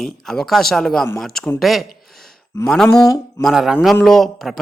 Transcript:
అవకాశాలుగా మార్చుకుంటే మనము మన రంగంలో.